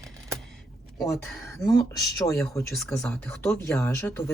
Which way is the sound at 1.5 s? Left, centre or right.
Centre.